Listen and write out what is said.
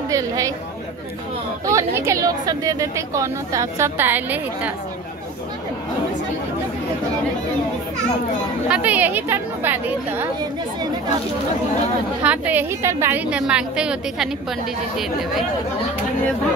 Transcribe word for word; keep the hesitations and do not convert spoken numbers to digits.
देल है तो उन्हीं के लोग सब दे देते कोनो तो अब सब तो आयल है तो। हाँ तो यही तर नु बारी तो। हाँ तो यही तर बारी ने मांगते होते खाली पंडित जी दे देवे।